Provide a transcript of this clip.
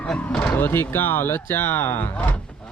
ตัวที่ 9 แล้วจ้า